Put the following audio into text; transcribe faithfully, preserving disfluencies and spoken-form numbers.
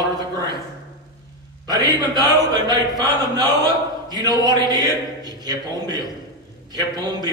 The ground. But even though they made fun of Noah, you know what he did? He kept on building, kept on building.